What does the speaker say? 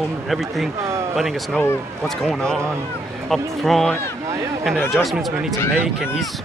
And everything, letting us know what's going on up front and the adjustments we need to make. And he's